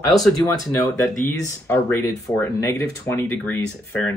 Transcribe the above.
I also do want to note that these are rated for negative 20 degrees Fahrenheit.